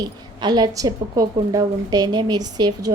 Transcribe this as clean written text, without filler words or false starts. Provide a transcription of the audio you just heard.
అలా చెప్పుకోకుండా ఉంటేనే మీరు సేఫ్ జోన్.